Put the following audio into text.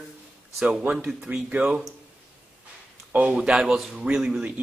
So 1, 2, 3, go. Oh, that was really, really